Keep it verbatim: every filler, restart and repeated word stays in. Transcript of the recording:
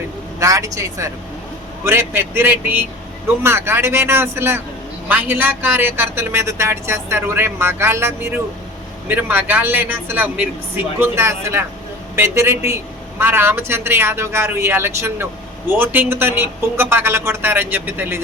దాడి చేశారు. ఒరే పెద్దిరెడ్డి, నువ్వు మగాడివేనా అసలు? మహిళా కార్యకర్తల మీద దాడి చేస్తారు. ఒరే మగాళ్ళ మీరు, మీరు మగాళ్ళేనా అసలు? మీరు సిగ్గుందా అసలు? పెద్దిరెడ్డి, మా రామచంద్ర యాదవ్ గారు ఈ ఎలక్షన్ ఓటింగ్తో నీ పుంగ పగల కొడతారని చెప్పి తెలియజేస్తారు.